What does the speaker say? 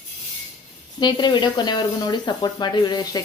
ಸ್ನೇಹಿತರೆ, ವಿಡಿಯೋ ಕೊನೆವರೆಗೂ ನೋಡಿ ಸಪೋರ್ಟ್ ಮಾಡಿ. ವಿಡಿಯೋ ಇಷ್ಟ.